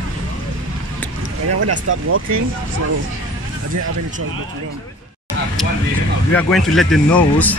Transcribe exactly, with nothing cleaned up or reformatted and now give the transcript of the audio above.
And then when I start walking, so I didn't have any choice but to run. We are going to let the nose.